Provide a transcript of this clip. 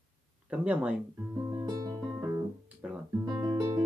Cambiamos ahí. Perdón.